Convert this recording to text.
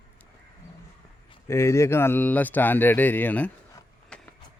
ഏരിയയൊക്കെ നല്ല സ്റ്റാൻഡേർഡ് ഏരിയയാണ്.